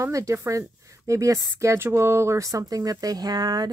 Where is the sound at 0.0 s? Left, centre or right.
Right.